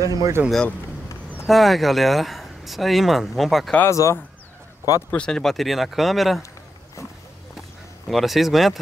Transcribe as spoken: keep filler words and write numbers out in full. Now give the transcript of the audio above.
De mortandela. Ai, galera. Isso aí, mano. Vamos pra casa, ó. quatro por cento de bateria na câmera. Agora vocês aguentam.